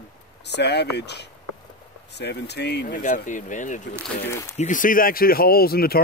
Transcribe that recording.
Savage 17. I got the advantage with that. You can see the actually holes in the target.